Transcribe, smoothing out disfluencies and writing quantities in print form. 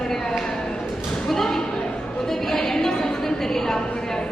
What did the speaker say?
உதவியா என்ன சொல்றதுன்னு தெரியல. அவங்களுடைய.